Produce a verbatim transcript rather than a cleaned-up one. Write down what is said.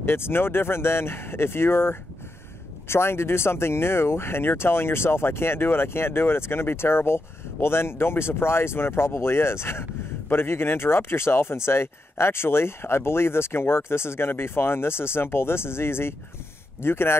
It's no different than if you're trying to do something new and you're telling yourself, I can't do it, I can't do it, it's gonna be terrible. Well, then don't be surprised when it probably is. But if you can interrupt yourself and say, actually, I believe this can work, this is gonna be fun, this is simple, this is easy, you can